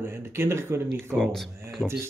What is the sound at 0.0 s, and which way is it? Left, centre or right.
Speech, right.